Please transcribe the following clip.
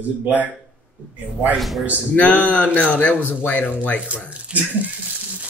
Is it black and white versus No, that was a white on white crime.